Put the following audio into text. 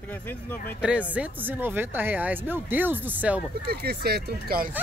390 reais. 390 reais. Meu Deus do céu, mano. Por que que esse é tão caro?